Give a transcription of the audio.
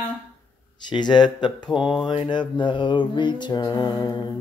She's at the point of no return.